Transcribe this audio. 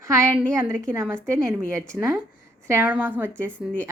Hi అండి, అందరికీ నమస్తే. నేను మీ అర్చన. శ్రావణ మాసం వచ్చేసింది.